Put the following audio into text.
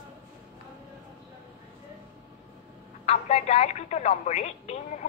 আপনার ডায়ালকৃত নম্বরে এই মুহূর্তে।